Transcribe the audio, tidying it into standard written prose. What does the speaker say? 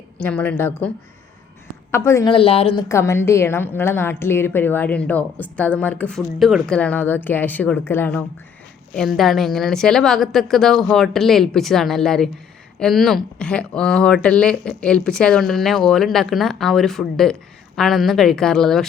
നമ്മളുണ്ടാക്കും. അപ്പോൾ നിങ്ങളെല്ലാവരും ഒന്ന് കമൻറ്റ് ചെയ്യണം, നിങ്ങളെ നാട്ടിൽ ഈ ഒരു പരിപാടി ഉണ്ടോ? ഉസ്താദുമാർക്ക് ഫുഡ് കൊടുക്കലാണോ അതോ ക്യാഷ് കൊടുക്കലാണോ? എന്താണ്, എങ്ങനെയാണ്? ചില ഭാഗത്തൊക്കെ ഇത് ഹോട്ടലിൽ ഏൽപ്പിച്ചതാണ് എല്ലാവരും. എന്നും ഹോട്ടലിൽ ഏൽപ്പിച്ചതുകൊണ്ട് തന്നെ ഓലുണ്ടാക്കുന്ന ആ ഒരു ഫുഡ് ആണെന്നും കഴിക്കാറുള്ളത്. പക്ഷെ.